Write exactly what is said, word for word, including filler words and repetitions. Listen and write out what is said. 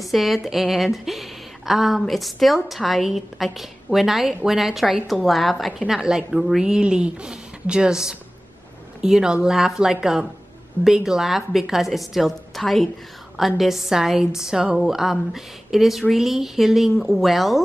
It and um, it's still tight. I can, when I when I try to laugh, I cannot like really just, you know, laugh like a big laugh because it's still tight on this side. So um, it is really healing well.